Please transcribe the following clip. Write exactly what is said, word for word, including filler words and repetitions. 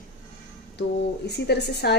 तो इसी तरह से सारे।